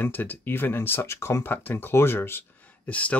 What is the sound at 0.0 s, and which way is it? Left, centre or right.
Speech, left.